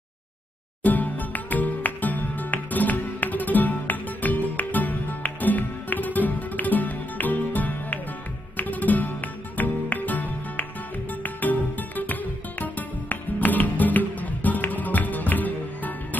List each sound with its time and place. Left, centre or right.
0.8 s music: left